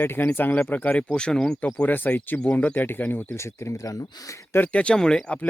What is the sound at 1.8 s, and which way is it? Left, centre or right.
Speech, left.